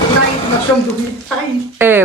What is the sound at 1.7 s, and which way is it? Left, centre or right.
Speech, centre.